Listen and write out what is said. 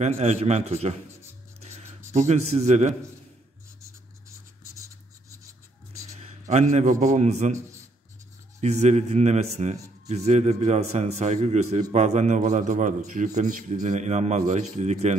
Ben Ercüment Hoca. Bugün sizlere anne ve babamızın bizleri dinlemesini, bizlere de biraz hani saygı gösterip, bazı anne babalar da vardır. Çocukların hiçbir dediğine inanmazlar, hiçbir dediklerine.